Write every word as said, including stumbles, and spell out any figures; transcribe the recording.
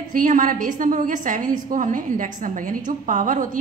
Three हमारा base number हो गया, सेवन इसको हमने इंडेक्स नंबर यानी जो पावर होती है।